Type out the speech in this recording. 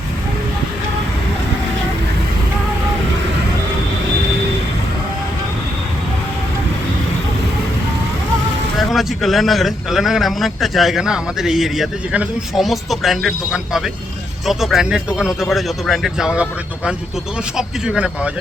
এখন আছি কল্যাণনগরে। কল্যাণনগর এমন একটা জায়গা না আমাদের এই এরিয়াতে, যেখানে তুমি সমস্ত ব্র্যান্ডেড দোকান পাবে। যত ব্র্যান্ডেড দোকান হতে পারে, যত ব্র্যান্ডেড জামা কাপড়ের দোকান, জুতোর দোকান, সব কিছু এখানে পাওয়া যায়।